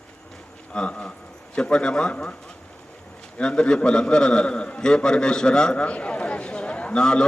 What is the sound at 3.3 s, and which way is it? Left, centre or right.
A man's voice, centre.